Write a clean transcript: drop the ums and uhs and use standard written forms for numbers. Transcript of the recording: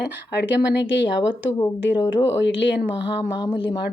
ಅಡುಗೆ ಮನೆಗೆ ಯಾವತ್ತೂ ಹೋಗ್ದಿರೋರು ಇಡ್ಲಿ ಏನು ಮಹಾ ಮಾಮೂಲಿ.